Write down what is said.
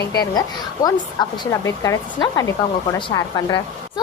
பண்ணிக்கிட்டே இருங்க. Once official update கிடச்சிச்சுன்னா கண்டிப்பாக உங்கள் கூட ஷேர் பண்ணுறேன். ஸோ.